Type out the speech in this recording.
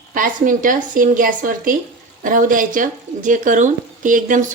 5 मिनटं सिम गॅसवरती राहू द्यायचं, जे करून ती एकदम.